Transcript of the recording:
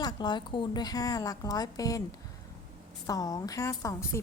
หลักร้อยคูณด้วย 5 หลักร้อยเป็น 2 5 2 10